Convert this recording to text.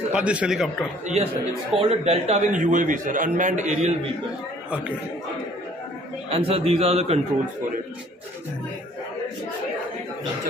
For this helicopter? Yes, sir. It's called a Delta Wing UAV, sir, unmanned aerial vehicle. Okay. And sir, these are the controls for it.